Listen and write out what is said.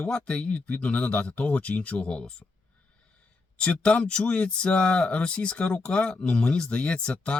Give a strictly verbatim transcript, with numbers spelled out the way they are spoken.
І, відповідно, не надати того чи іншого голосу. Чи там чується російська рука? Ну, мені здається, так.